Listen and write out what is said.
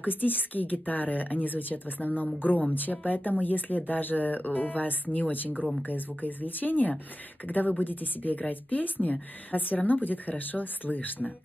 Акустические гитары, они звучат в основном громче, поэтому если даже у вас не очень громкое звукоизвлечение, когда вы будете себе играть песни, вас все равно будет хорошо слышно.